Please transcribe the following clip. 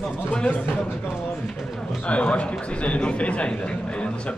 Ah, eu acho que precisa, ele não fez ainda. Ele não se.